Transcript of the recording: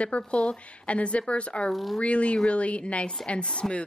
Zipper pull, and the zippers are really, really nice and smooth.